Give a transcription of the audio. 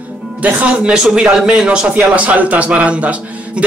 Dejadme subir al menos hacia las altas barandas.